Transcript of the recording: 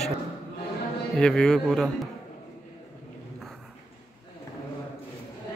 ये व्यू है पूरा।